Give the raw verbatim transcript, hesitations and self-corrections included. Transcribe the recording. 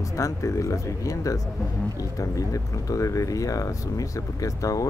Constante de las viviendas, uh-huh. Y también de pronto debería asumirse, porque hasta ahora.